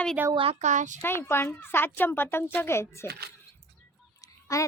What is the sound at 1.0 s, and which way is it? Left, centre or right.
Speech, left.